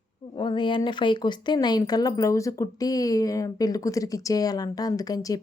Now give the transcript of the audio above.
ఉదయాన్నే 5కి వస్తే 9 కల్లా బ్లౌజ్ కుట్టి పెళ్లి కూతురికి ఇచ్చేయాలంట. అందుకని చెప్పి.